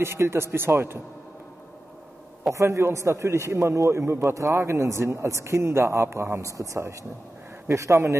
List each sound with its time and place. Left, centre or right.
0.0 s a man's voice: right
2.5 s a man's voice: right
6.5 s speech: right